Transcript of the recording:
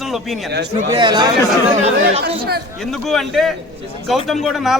Opinion. ఎందుకు అంటే గౌతమ్ కూడా నా.